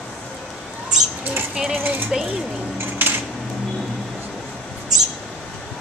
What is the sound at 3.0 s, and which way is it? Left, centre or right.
Dishes, right.